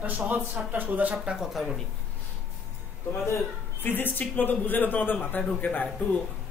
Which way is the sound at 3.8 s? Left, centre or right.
Left.